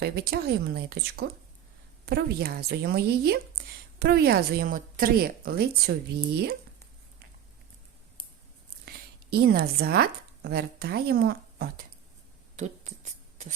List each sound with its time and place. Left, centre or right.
0.0 s a woman's voice: right
9.3 s a woman's voice: right